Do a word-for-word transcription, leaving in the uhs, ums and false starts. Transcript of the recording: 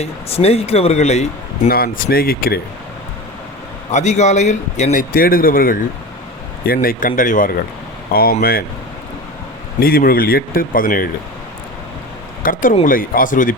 சிநேகிக்கிறவர்களை நான் சிநேகிக்கிறேன். அதிகாலையில் என்னை தேடுகிறவர்கள் என்னை கண்டடைவார்கள். ஆமென். நீதிமொழிகள் எட்டு பதினேழு. கர்த்தர் உங்களை ஆசீர்வதி.